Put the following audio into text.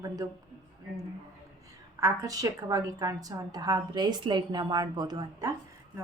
ಒಂದು ಆಕರ್ಷಕವಾಗಿ ಕಾಣಿಸುವಂತಹ ಬ್ರೇಸ್ಲೆಟ್ನ ಮಾಡ್ಬೋದು ಅಂತ.